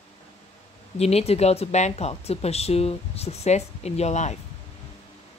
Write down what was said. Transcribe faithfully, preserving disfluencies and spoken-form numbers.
You need to go to Bangkok to pursue success in your life.